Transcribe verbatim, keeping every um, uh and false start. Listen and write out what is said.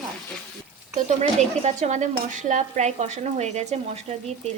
তো তোমরা দেখতে পাচ্ছ আমাদের মশলা প্রায় কষানো হয়ে গেছে। মশলা দিয়ে তেল।